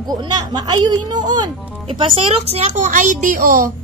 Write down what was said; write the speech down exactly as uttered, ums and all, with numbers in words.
Na, maayo hinuon. Ipa-xerox niya akong I D oh.